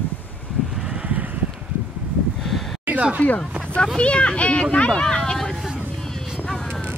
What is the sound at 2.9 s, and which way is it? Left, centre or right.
Speech, right.